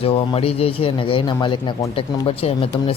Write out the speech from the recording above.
જોવા મળી જાય છે અને ગાયના માલિકના કોન્ટેક્ટ નંબર છે એ મેં તમને.